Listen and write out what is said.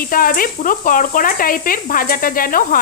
দিতে হবে, পুরো কড়কড়া টাইপের ভাজাটা যেন হয়।